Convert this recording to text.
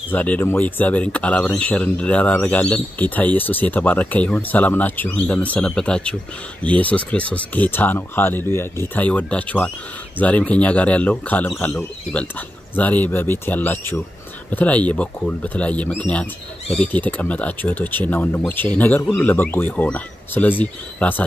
ዛሬ ደግሞ የእግዚአብሔርን ቃል አብረን share እንደራረጋለን። ጌታ ኢየሱስ የተባረከ ይሁን። ሰላም ናችሁ? እንደምን ሰነበታችሁ? ኢየሱስ ክርስቶስ ጌታ ነው። ሃሌሉያ! ጌታ ይወዳችኋል። ዛሬም ከኛ ጋር ያለው ከዓለም ካለው ይበልጣል። ዛሬ በቤት ያላችሁ፣ በተለያየ በኩል በተለያየ ምክንያት በቤት የተቀመጣችሁ እህቶቼና ወንድሞቼ፣ ነገር ሁሉ ለበጎ ይሆናል። ስለዚህ ራሳ